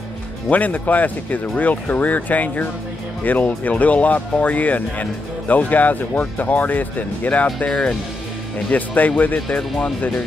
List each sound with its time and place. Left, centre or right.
0.5 s speech: left
7.6 s speech: left
8.6 s speech: left